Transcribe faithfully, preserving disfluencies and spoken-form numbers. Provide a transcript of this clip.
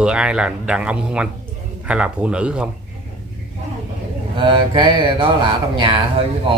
Ai là đàn ông không anh? Hay là phụ nữ không? À, cái đó là trong nhà thôi chứ còn.